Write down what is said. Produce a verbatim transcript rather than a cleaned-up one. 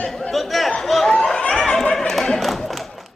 То де? Хлопці?